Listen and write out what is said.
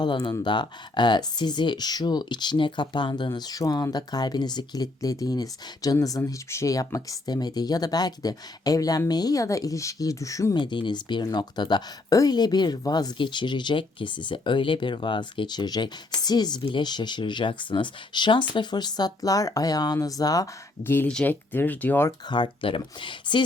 Alanında sizi şu içine kapandığınız, şu anda kalbinizi kilitlediğiniz, canınızın hiçbir şey yapmak istemediği ya da belki de evlenmeyi ya da ilişkiyi düşünmediğiniz bir noktada öyle bir vazgeçirecek ki sizi, öyle bir vazgeçirecek, siz bile şaşıracaksınız. Şans ve fırsatlar ayağınıza gelecektir diyor kartlarım. Siz